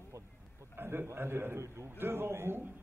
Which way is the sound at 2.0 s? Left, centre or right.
Right.